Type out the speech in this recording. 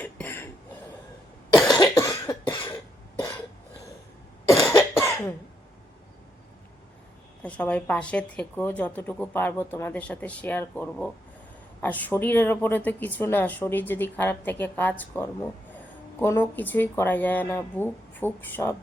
তা সবাই পাশে থেকো, যতটুকু পারবো তোমাদের সাথে শেয়ার করব। আর শরীরের ওপরে তো কিছু না, শরীর যদি খারাপ থাকে কাজকর্ম কোনো কিছুই করা যায় না, বুক ফুক সব।